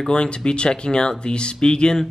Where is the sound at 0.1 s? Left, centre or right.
Left.